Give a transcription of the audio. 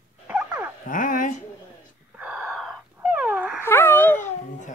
Hi. Hi.